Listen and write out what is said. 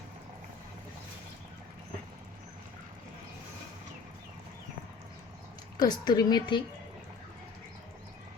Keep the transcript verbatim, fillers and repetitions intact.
कस्तुरी मेथी.